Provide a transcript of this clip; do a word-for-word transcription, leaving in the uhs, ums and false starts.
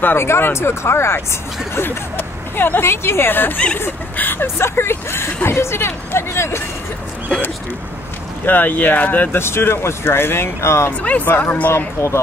We got into a car accident. Hannah. Thank you, Hannah. I'm sorry. I just didn't. I didn't. Another student. Uh, yeah, the, the student was driving, um, but her mom pulled up.